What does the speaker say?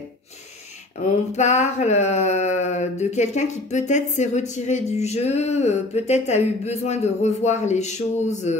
On parle de quelqu'un qui peut-être s'est retiré du jeu, peut-être a eu besoin de revoir les choses.